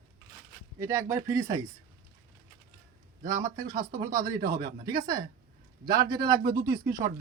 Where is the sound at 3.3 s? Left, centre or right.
Right.